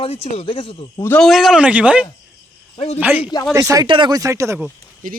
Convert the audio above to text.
দিচ্ছিল তো, দেখেছো তো? উধাও হয়ে গেল নাকি ভাই? ভাই, এই সাইডটা দেখো, এই সাইডটা দেখো।